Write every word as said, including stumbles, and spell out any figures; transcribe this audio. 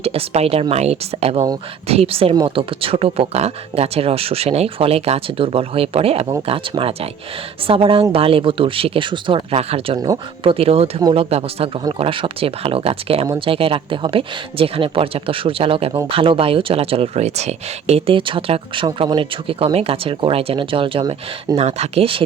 Spider mites এবং থ্রিপসের মতো ছোট পোকা গাছের রস শুষে নেয়, ফলে গাছ দুর্বল হয়ে পড়ে এবং গাছ মারা যায়। সাবারাং বা লেবু তুলসীকে সুস্থ রাখার জন্য প্রতিরোধমূলক ব্যবস্থা গ্রহণ করা সবচেয়ে ভালো। গাছকে এমন জায়গায় রাখতে হবে যেখানে পর্যাপ্ত সূর্যালোক এবং ভালো বায়ু চলাচল রয়েছে। এতে ছত্রাক সংক্রমণের ঝুঁকি কমে। গাছের গোড়ায় যেন জল জমে না থাকে। সে।